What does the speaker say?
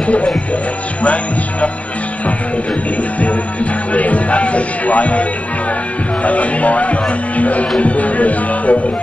And sprang instructress from her tree, that sly old girl like a barnyard churl.